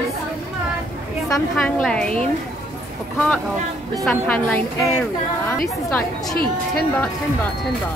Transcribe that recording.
Sampeng Lane, or part of the Sampeng Lane area. This is like cheap, 10 baht, 10 baht, 10 baht.